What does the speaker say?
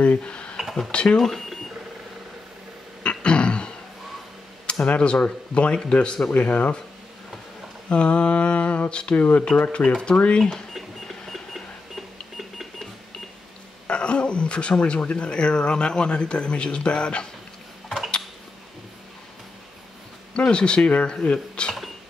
Of 2. And that is our blank disk that we have. Let's do a directory of 3. Oh, for some reason we're getting an error on that one. I think that image is bad. But as you see there, it